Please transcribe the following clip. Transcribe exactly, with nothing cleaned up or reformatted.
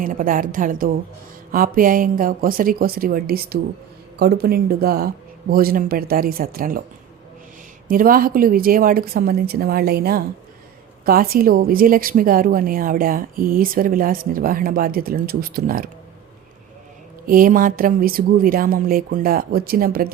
పదార్థాలతో ఆప్యాయంగా కొసరి కొసరి వడ్డిస్తూ కడుపు నిండుగా భోజనం పెడతారు ఈ సత్రంలో. నిర్వాహకులు విజయవాడకు సంబంధించిన వాళ్ళైనా కాశీలో విజయలక్ష్మి గారు అనే ఆవిడ ఈ ఈశ్వర విలాస్ నిర్వహణ బాధ్యతలను చూస్తున్నారు. ఏమాత్రం విసుగు విరామం లేకుండా వచ్చిన ప్రతి.